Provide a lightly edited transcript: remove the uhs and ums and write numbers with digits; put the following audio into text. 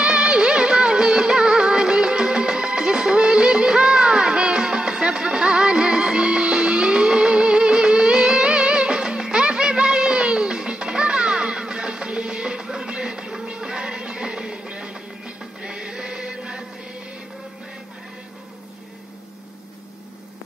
ये वही जाने जिसने लिखा है सबका नसीब। Everybody, come on.